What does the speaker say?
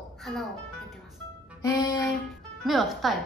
花をやってます。へえ、目は二重。